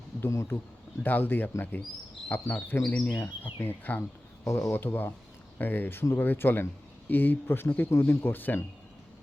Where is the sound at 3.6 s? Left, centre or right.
Left.